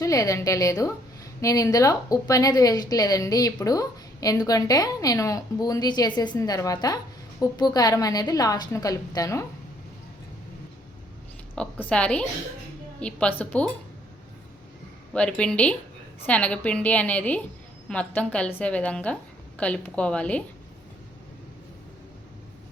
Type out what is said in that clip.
లేదంటే లేదు. నేను ఇందులో ఉప్పు అనేది వేయట్లేదండి ఇప్పుడు, ఎందుకంటే నేను బూందీ చేసేసిన తర్వాత ఉప్పు కారం అనేది లాస్ట్ను కలుపుతాను. ఒక్కసారి ఈ పసుపు, వరిపిండి, శనగపిండి అనేది మొత్తం కలిసే విధంగా కలుపుకోవాలి.